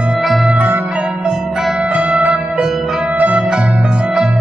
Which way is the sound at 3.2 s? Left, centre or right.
Right.